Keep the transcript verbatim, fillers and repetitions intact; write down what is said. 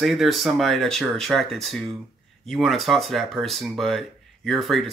Say there's somebody that you're attracted to, you want to talk to that person, but you're afraid to